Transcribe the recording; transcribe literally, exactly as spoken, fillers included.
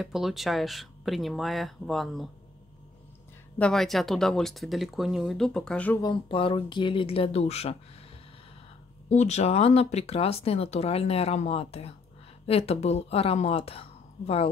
Получаешь, принимая ванну. Давайте от удовольствия далеко не уйду, покажу вам пару гелей для душа. У Джоанна прекрасные натуральные ароматы. Это был аромат Wild.